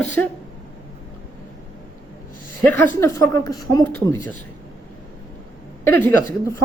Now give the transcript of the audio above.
শেখ হাসিনা সরকারকে সমর্থন দিচ্ছে সে, এটা ঠিক আছে, কিন্তু।